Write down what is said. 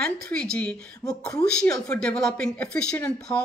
And 3G were crucial for developing efficient and powerful.